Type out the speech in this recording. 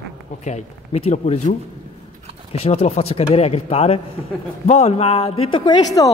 Ok, mettilo pure giù, che se no te lo faccio cadere a grippare. Bon, ma detto questo,